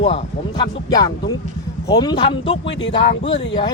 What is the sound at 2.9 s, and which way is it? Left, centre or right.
Speech, centre.